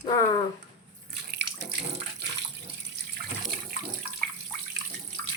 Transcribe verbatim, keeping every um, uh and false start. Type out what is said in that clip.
ആ.